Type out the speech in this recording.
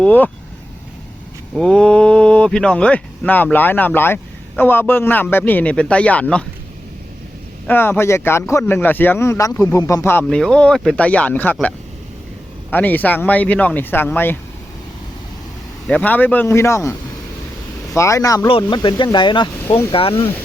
โอ้ พี่น้องเอ้ย น้ำหลาย น้ำหลาย แต่ว่าเบิ่งน้ำแบบนี้นี่เป็นตาย้านเนาะ พยาการคนหนึ่งล่ะ เสียงดังพึมๆ พำๆ นี่ โอ้ย เป็นตาย้านคักแหละ อันนี้สร้างใหม่พี่น้องนี่ สร้างใหม่ เดี๋ยวพาไปเบิ่งพี่น้อง ฝายน้ำล้นมันเป็นจั่งใดเนาะ โครงการ